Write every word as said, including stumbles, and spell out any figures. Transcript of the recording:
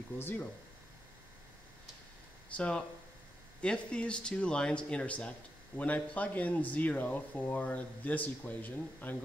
Equals zero. So if these two lines intersect, when I plug in zero for this equation, I'm